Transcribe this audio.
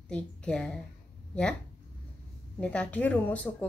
3 ya. Ini tadi rumus suku